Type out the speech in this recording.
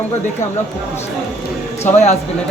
করে দেখে আমরা খুব খুশি। সবাই আসবেন। এটা।